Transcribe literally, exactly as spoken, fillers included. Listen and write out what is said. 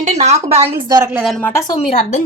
అంటే నాకు బ్యాంగిల్స్ దొరకలేదు అనమాట. సో మీరు అర్థం.